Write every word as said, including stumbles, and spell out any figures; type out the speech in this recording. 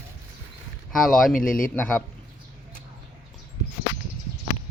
ห้าร้อยมิลลิลิตรนะครับ